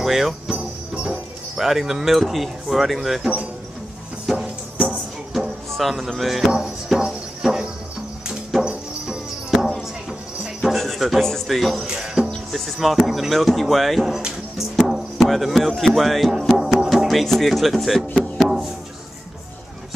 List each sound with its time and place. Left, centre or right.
0.0 s speech: centre
0.6 s jingle bell: centre
1.6 s speech: centre
4.3 s music: centre
9.0 s music: centre
11.2 s speech: centre
11.9 s music: centre
12.5 s speech: centre
14.8 s music: centre
15.8 s speech: centre
16.5 s music: centre
17.1 s speech: centre